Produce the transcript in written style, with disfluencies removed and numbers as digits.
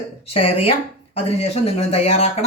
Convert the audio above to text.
Share ചെയ്യാം. അതിനുശേഷം നിങ്ങളും തയ്യാറാക്കണം.